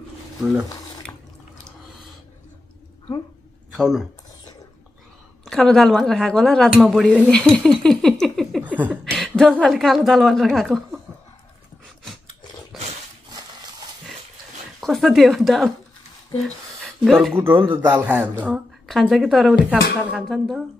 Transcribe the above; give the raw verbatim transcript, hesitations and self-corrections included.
ल खाउ न। कालो दाल भनेर खाएको होला, रातमा बढी हो नि। जसले कालो दाल भनेर खाएको। कस्तो थियो दाल? तर गुड हो नि त दाल खायो भने त। खान्छ कि, तर उसले कालो दाल खान्छ नि त।